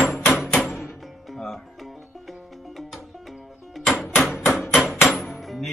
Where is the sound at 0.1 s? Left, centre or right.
Left.